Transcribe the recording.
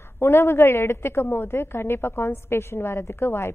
உணவுகள் எடுத்துக்கும் போது கண்டிப்பாக கான்ஸ்டிபேஷன் வரதுக்கு வாய்ப்பு.